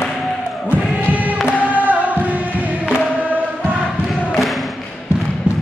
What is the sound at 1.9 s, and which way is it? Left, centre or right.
Music, right.